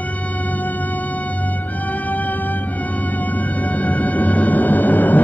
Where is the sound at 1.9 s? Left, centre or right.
Left.